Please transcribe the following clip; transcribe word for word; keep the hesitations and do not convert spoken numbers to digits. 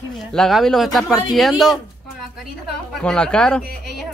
La Gaby los está partiendo. Con la carita estamos Con la cara.